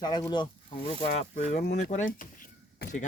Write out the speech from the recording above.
চারাগুলো সংগ্রহ করা প্রয়োজন মনে করেন, সেখানে।